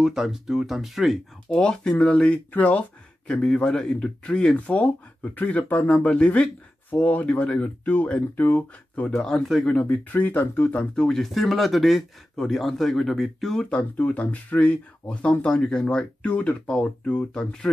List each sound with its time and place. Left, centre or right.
0.0 s speech: centre
1.5 s speech: centre
3.3 s speech: centre
6.9 s speech: left
9.1 s speech: centre
9.8 s speech: left
10.4 s speech: left
10.7 s speech: left
11.1 s speech: centre
13.7 s speech: left
15.4 s speech: centre
16.3 s speech: left; by 17.6 s centre